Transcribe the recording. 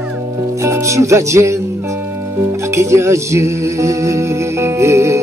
De l'absurda gent, d'aquella gent.